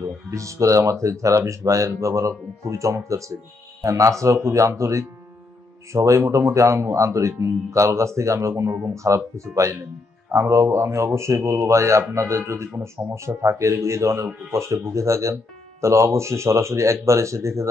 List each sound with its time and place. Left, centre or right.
0.0 s speech: right